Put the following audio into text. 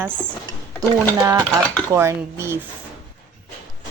Tuna at corned beef.